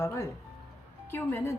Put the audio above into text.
조각을 끼우면은.